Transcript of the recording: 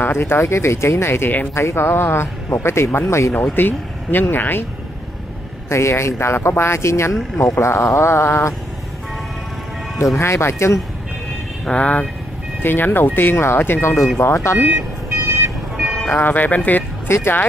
Thì tới cái vị trí này thì em thấy có một cái tiệm bánh mì nổi tiếng Nhân Ngãi. Thì hiện tại là có 3 chi nhánh, một là ở đường Hai Bà Trưng, chi nhánh đầu tiên là ở trên con đường Võ Tánh. Về bên phía trái.